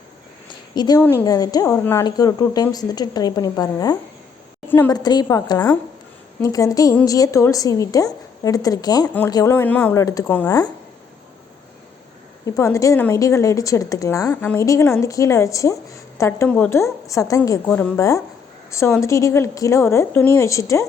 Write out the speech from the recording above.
இதுவும் நீங்கள் வந்துட்டு ஒரு நாளைக்கு ஒரு 2 டைம்ஸ் வந்துட்டு ட்ரை பண்ணி பாருங்கள். டிப் நம்பர் 3 பார்க்கலாம். இன்றைக்கி வந்துட்டு இஞ்சியை தோல் சீவிட்டு எடுத்திருக்கேன். உங்களுக்கு எவ்வளோ வேணுமோ அவ்வளோ எடுத்துக்கோங்க. இப்போ வந்துட்டு இது நம்ம இடிகளை இடித்து எடுத்துக்கலாம். நம்ம இடிகளை வந்து கீழே வச்சு தட்டும்போது சத்தம் கேட்கும் ரொம்ப. ஸோ வந்துட்டு இடிகள் கீழே ஒரு துணி வச்சுட்டு.